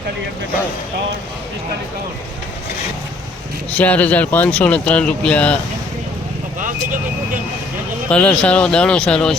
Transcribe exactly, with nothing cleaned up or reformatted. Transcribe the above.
ચાર હજાર પાંચસો ને ત્રણ રૂપિયા. કલર સારો, દાણો સારો.